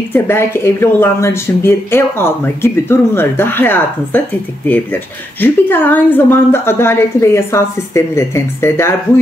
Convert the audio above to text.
Belki evli olanlar için bir ev alma gibi durumları da hayatınızda tetikleyebilir. Jüpiter aynı zamanda adaleti ve yasal sistemi de temsil eder. Bu